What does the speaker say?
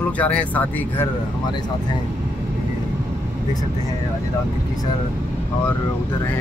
हम लोग जा रहे हैं शादी घर, हमारे साथ हैं ये देख सकते हैं अजय दान तिर्की सर, और उधर हैं।